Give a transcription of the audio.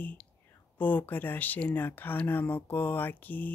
Bokada shina kana moko aki.